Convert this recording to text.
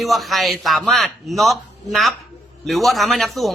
ว่าใครสามารถน็อกนับ หรือว่าทำให้นักสู้ของ